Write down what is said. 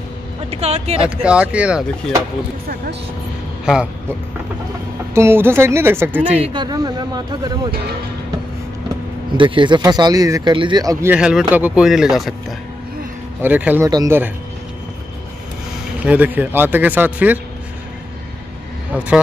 अटका के रख अटका के ना, देखिए आप वो। हाँ, तुम उधर साइड नहीं रख सकती थी? नहीं, गर्म है, मेरा माथा गर्म हो जाएगा। देखिए इसे फंसा लीजिए, इसे कर लीजिए। अब ये हेलमेट को आपको कोई नहीं ले जा सकता है। और एक हेलमेट अंदर है, ये देखिए आते के साथ फिर अब थोड़ा।